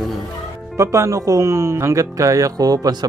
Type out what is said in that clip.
Paano kung hanggat kaya ko.